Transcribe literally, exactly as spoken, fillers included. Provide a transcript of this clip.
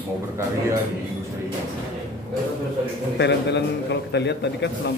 Mau berkarya di industri ini. Talent-talent kalau kita lihat tadi kan.